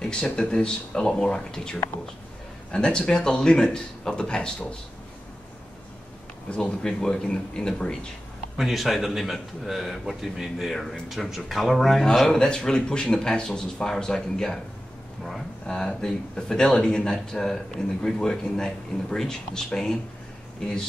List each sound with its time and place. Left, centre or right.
0.1 s speech: centre
6.5 s speech: centre
8.5 s a man's voice: centre
15.6 s speech: centre